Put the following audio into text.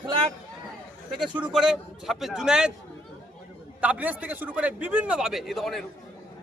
আখলাক থেকে শুরু করে হাফেজ জুনায়েদ, তাবরেজ থেকে শুরু করে বিভিন্নভাবে এই ধরনের।